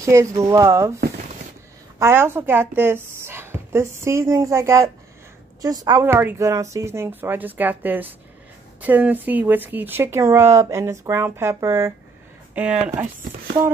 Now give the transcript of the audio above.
Kids love. I also got this seasonings I got. I was already good on seasoning, so I just got this Tennessee whiskey chicken rub and this ground pepper. And I thought